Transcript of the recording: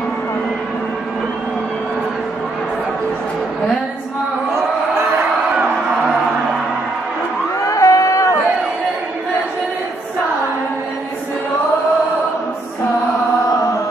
And it's my